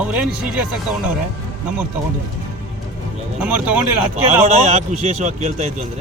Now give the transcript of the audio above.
ಅವ್ರೇನು ಸೀರಿಯಸ್ ಆಗಿ ತೊಗೊಂಡವ್ರೆ, ನಮ್ಮವ್ರು ತೊಗೊಂಡಿಲ್ಲ, ನಮ್ಮವ್ರು ತೊಗೊಂಡಿಲ್ಲ. ಅದಕ್ಕೆ ನಾವು ಪಾವಗಡ ಯಾಕೆ ವಿಶೇಷವಾಗಿ ಕೇಳ್ತಾ ಇದ್ವಿ ಅಂದರೆ.